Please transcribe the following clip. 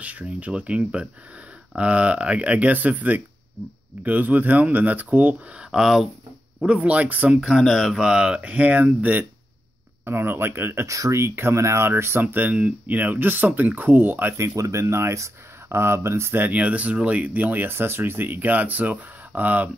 Strange looking, but I guess if it goes with him, then that's cool. Would have liked some kind of hand that, I don't know, like a tree coming out or something, you know, just something cool I think would have been nice. But instead, you know, this is really the only accessories that you got. So